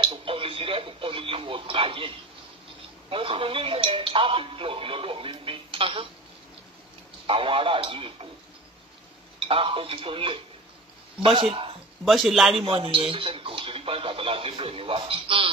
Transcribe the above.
Tó kọ́lé sí ẹ̀ tó kọ́lé sínú ọgbà yìí. Mo fún nílẹ̀ half a plot lọ́dọ̀ mi ń bí. Àwọn aráàlú èbò á ó ti tún lẹ̀. Bọ́ ṣe larí mọ́ nìyẹn. Sẹ́nìkan òṣèré báńkì Àgbàlá Gabriel ni wá.